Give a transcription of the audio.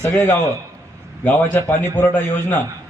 सगळे गावं, गावाच्या पाणी पुरवठा योजना.